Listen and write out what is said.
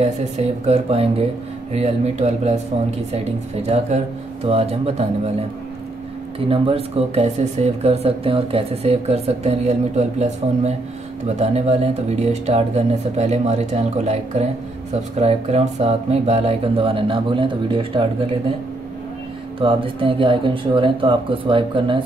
कैसे सेव कर पाएंगे Realme 12 Plus phone की सेटिंग्स पे जाकर, तो आज हम बताने वाले हैं कि नंबर्स को कैसे सेव कर सकते हैं और कैसे सेव कर सकते हैं Realme 12 Plus phone में, तो बताने वाले हैं। तो वीडियो स्टार्ट करने से पहले हमारे चैनल को लाइक करें, सब्सक्राइब करें और साथ में बेल आइकन दबाना ना भूलें। तो वीडियो स्टार्ट कर लेते हैं। तो आप देखते हैं कि आइकन शो हो रहे हैं, तो आपको स्वाइप करना है।